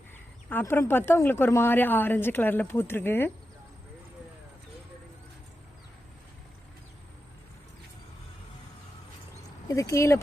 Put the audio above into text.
அப்புறம் பார்த்தா உங்களுக்கு ஒரு மாதிரி ஆரஞ்சு கலரில் பூத்துருக்கு. இது கீழே.